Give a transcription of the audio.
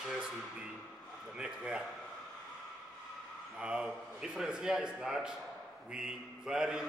Stress will be at the neck there. Now, the difference here is that we vary.